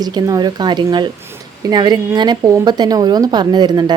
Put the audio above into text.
ഇരിക്കുന്ന ഓരോ കാര്യങ്ങൾ, പിന്നെ അവരിങ്ങനെ പോകുമ്പോൾ തന്നെ ഓരോന്ന് പറഞ്ഞു തരുന്നുണ്ട്.